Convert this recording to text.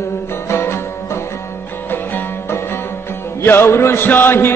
Yavru şahin.